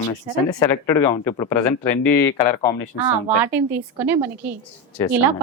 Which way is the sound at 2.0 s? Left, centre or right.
Left.